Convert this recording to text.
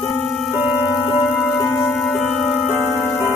(no speech)